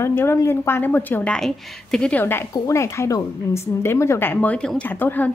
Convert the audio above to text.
Nếu nó liên quan đến một triều đại thì cái triều đại cũ này thay đổi đến một triều đại mới thì cũng chả tốt hơn.